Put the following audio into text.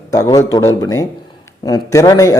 தகவல் தொடர்பினை திறனை.